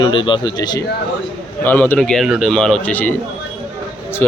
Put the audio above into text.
ఉంటుంది బాక్స్ వచ్చేసి. మాల్ మాత్రం గ్యారెంటీ ఉంటుంది మాల్ వచ్చేసి.